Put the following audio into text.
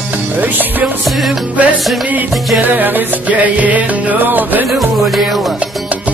Cfiɣ seg wasmi d-kkreɣ, izga yennuɣ wul-iw.